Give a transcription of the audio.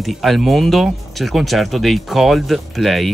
Al mondo c'è il concerto dei Coldplay.